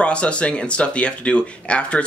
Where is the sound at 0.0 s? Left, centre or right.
Left.